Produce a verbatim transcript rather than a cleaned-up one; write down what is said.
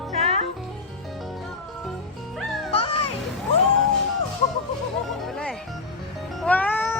สาม ไป ไปเลย ว้า